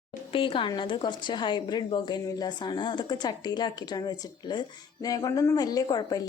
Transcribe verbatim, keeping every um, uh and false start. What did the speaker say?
ഇപ്പോൾ ഈ കാണുന്നത് കുറച്ച് ഹൈബ്രിഡ് ബൊഗൈൻ വില്ലാസാണ്. അതൊക്കെ ചട്ടിയിലാക്കിയിട്ടാണ് വെച്ചിട്ടുള്ളത്. ഇതിനെ കൊണ്ടൊന്നും വലിയ കുഴപ്പമില്ല.